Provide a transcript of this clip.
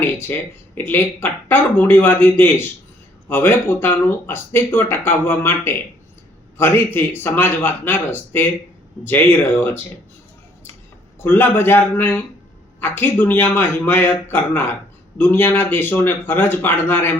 છે. એટલે કટ્ટર મૂડીવાદી દેશ હવે પોતાનું અસ્તિત્વ ટકાવવા માટે ફરીથી સમાજવાદના રસ્તે જઈ રહ્યો છે. ખુલ્લા બજારની આખી દુનિયામાં હિમાયત કરનાર, દુનિયાના દેશોને ફરજ પાડનાર.